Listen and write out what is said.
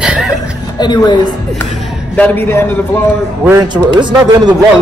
Anyways, that'll be the end of the vlog. We're into, this is not the end of the vlog.